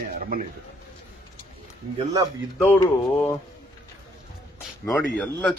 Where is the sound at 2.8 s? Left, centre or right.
Centre.